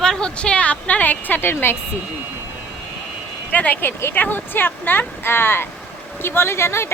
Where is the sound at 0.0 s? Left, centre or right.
Centre; by 1.7 s left.